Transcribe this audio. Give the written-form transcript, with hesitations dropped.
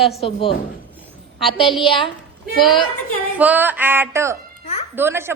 असतो ब. आता लिहा फ, फ ॲट. दोनच.